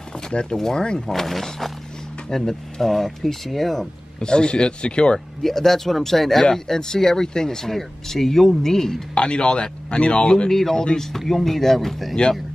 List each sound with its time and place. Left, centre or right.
0.3 s speech: left
0.6 s speech: centre
4.2 s speech: left
5.4 s speech: centre
9.1 s speech: left
10.5 s speech: centre